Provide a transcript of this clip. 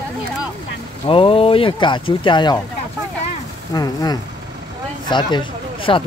Ồ, nhưng cả chú cha rồi. Sao thì sao?